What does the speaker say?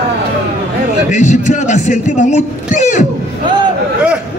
Baégyptien na basente bango tout.